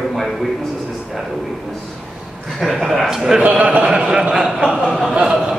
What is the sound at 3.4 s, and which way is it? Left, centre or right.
Speech, right.